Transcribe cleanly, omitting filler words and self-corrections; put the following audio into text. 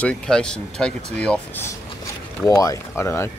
Suitcase and take it to the office. Why? I don't know.